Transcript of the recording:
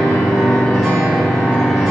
(no speech)